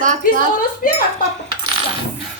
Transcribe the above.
Pis orospuya bak bak.